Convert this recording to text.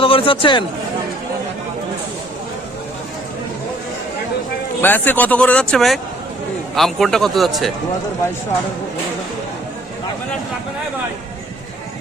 কত করে চাচ্ছেন ভাই? আজকে কত করে যাচ্ছে ভাই আম? কোনটা কত যাচ্ছে? 2200, 1800, 1600।